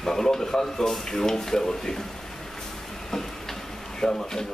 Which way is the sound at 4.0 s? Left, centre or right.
Centre.